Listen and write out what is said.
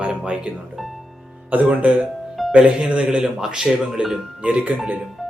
വായിക്കുന്നുണ്ട്. അതുകൊണ്ട് ബലഹീനതകളിലും ആക്ഷേപങ്ങളിലും ഞെരുക്കങ്ങളിലും